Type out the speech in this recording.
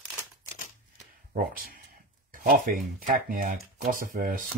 Right. Coughing, Cacnea, Gossifleur,